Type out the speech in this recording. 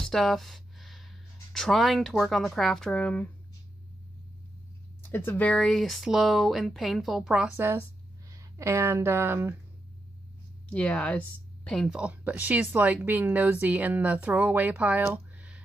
Stuff, trying to work on the craft room. It's a very slow and painful process, and yeah, it's painful. But she's like being nosy in the throwaway pile.